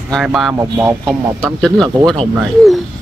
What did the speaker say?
23110189 là của cái thùng này.